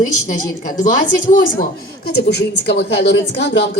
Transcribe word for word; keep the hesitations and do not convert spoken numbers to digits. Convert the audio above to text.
Музична жінка. двадцять восьмого. Катя Бужинська, Михайло Рицкан в рамках.